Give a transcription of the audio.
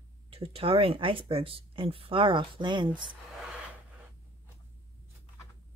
to towering icebergs and far-off lands.